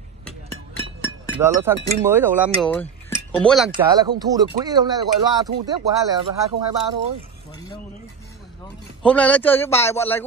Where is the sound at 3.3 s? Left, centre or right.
Centre.